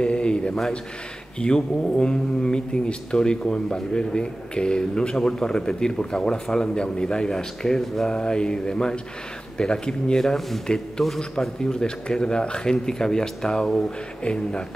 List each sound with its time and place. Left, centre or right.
0.0 s speech: centre